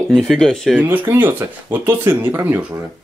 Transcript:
Нифига себе. Немножко мнется. Вот тот сыр не промнешь уже.